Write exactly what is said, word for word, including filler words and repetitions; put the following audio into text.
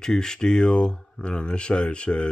Two steel. And then on this side it says